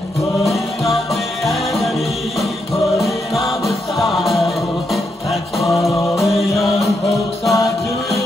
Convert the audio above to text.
Putting on the agony, putting on the style. That's what all the young folks are doing.